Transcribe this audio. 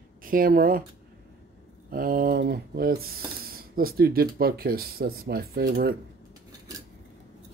Camera. Let's do Dick Butkus. That's my favorite.